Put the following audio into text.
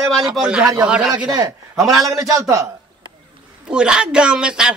वाली पर झाड़िया बुझला कि नहीं? हमरा लग नहीं चलता। पूरा गांव में सार।